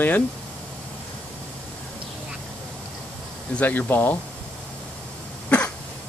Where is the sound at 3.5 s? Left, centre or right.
Left.